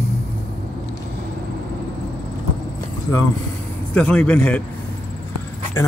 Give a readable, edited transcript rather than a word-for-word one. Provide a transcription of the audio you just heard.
So it's definitely been hit. And